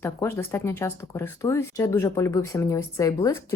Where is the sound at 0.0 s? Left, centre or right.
Centre.